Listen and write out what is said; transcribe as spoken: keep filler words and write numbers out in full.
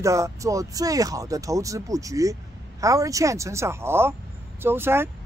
得做最好的投资布局。Howard Chen 陈少豪，周三。